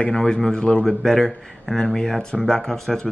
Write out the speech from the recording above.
Second always moves a little bit better. And then we had some back off sets with